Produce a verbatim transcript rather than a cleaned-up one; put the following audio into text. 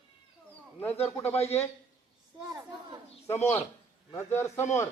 नजर कुठं पाहिजे? समोर. नजर समोर.